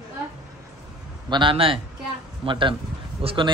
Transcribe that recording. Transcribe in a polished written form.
बनाना है. क्या? मटन उसको नहीं.